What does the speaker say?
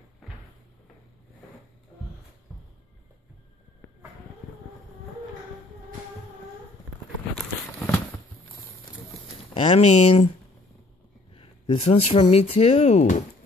I mean, this one's from me too.